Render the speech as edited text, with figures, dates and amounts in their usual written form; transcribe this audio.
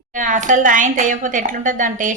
అసలు ఆయన తెలియకపోతే ఎట్లుంటుంది దాని టేస్ట్.